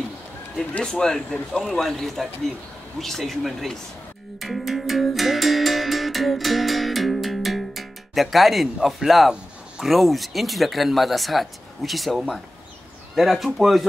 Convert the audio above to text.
In this world, there is only one race that lives, which is a human race. The garden of love grows into the grandmother's heart, which is a woman. There are two boys.